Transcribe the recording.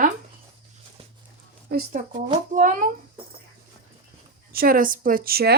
Ось такого плану. Через плече.